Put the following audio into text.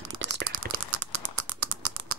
Distract you.